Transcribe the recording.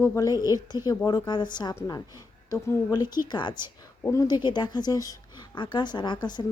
ও বলে, এর থেকে বড় কাজ আছে আপনার। তখন ও বলে, কি কাজ? অন্যদিকে দেখা যায় আকাশ আর আকাশের।